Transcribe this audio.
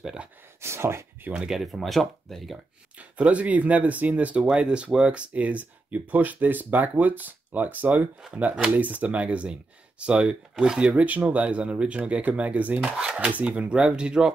Better. So if you want to get it from my shop, there you go. For those of you who've never seen this, the way this works is you push this backwards, like so, and that releases the magazine. So with the original, that is an original Geko magazine, this even gravity drop.